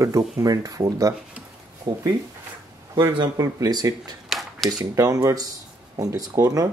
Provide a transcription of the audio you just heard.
Document for the copy. For example, place it facing downwards on this corner.